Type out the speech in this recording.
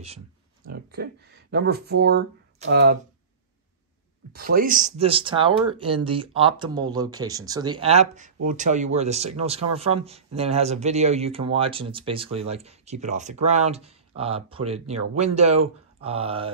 Okay. Number four, place this tower in the optimal location. So the app will tell you where the signal is coming from, and then it has a video you can watch, and it's basically like keep it off the ground, put it near a window,